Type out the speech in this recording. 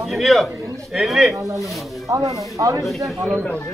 Gidiyor. 50. Al onu. Abi güzel.